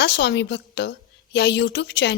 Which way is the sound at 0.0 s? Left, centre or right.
Left.